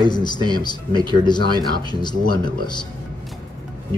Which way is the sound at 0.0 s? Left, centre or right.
Centre.